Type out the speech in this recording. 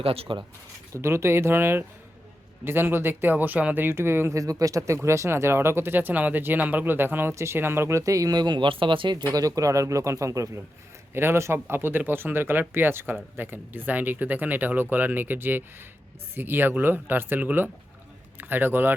কাজ করা। তো দ্রুত এই ধরনের ডিজাইনগুলো দেখতে অবশ্যই আমাদের ইউটিউব এবং ফেসবুক পেজটাতে ঘুরে আসেন। আর যারা অর্ডার করতে চাচ্ছেন, আমাদের যে নাম্বারগুলো দেখানো হচ্ছে সেই নাম্বারগুলোতে ইমো এবং হোয়াটসঅ্যাপ আছে, যোগাযোগ করে অর্ডারগুলো কনফার্ম করে ফেলুন। এটা হলো সব আপুদের পছন্দের কালার, পেঁয়াজ কালার। দেখেন ডিজাইনটা একটু দেখেন। এটা হলো গলার নেকের যে ইয়াগুলো, টার্সেলগুলো, আর এটা গলার।